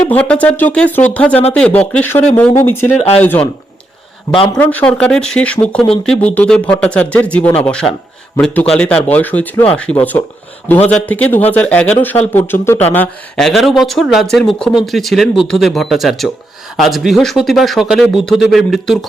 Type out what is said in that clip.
ভট্টাচার্যকে শ্রদ্ধা জানাতে বক্রেশ্বরে মৌন মিছিলের আয়োজন। বামফ্রন্ট সরকারের শেষ মুখ্যমন্ত্রী বুদ্ধদেব ভট্টাচার্যের জীবনাবসান। মৃত্যুকালে তার বয়স হয়েছিল 80 বছর। 2000 থেকে 2011 সাল পর্যন্ত টানা 11 বছর রাজ্যের মুখ্যমন্ত্রী ছিলেন বুদ্ধদেব ভট্টাচার্য। আজ বৃহস্পতিবার সকালে বুদ্ধদেবের মৃত্যুর